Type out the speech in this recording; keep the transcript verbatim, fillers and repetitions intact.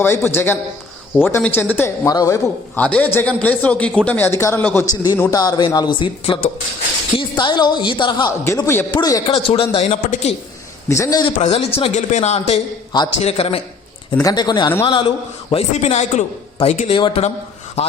ఒకవైపు జగన్ ఓటమి చెందితే మరోవైపు అదే జగన్ ప్లేస్లోకి కూటమి అధికారంలోకి వచ్చింది నూట అరవై నాలుగు సీట్లతో. ఈ స్థాయిలో ఈ తరహా గెలుపు ఎప్పుడు ఎక్కడ చూడంది అయినప్పటికీ నిజంగా ఇది ప్రజలిచ్చిన గెలుపేనా అంటే ఆశ్చర్యకరమే. ఎందుకంటే కొన్ని అనుమానాలు వైసీపీ నాయకులు పైకి లేవట్టడం, ఆ.